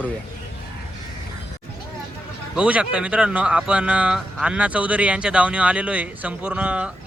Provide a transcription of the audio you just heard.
करूया. बघू शकता मित्रांनो, आपण अण्णा चौधरी यांच्या दावणीवर आलेलो आहे. संपूर्ण.